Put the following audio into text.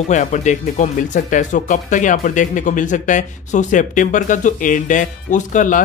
को यहाँ पर देखने को मिल सकता है। सो कब तक यहाँ पर देखने को मिल सकता है? सो सितंबर का जो एंड है उसका लास्ट।